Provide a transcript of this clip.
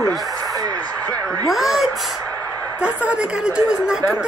What? That's all they got to do is knock him